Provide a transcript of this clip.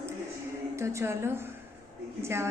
তো চলো যাওয়া।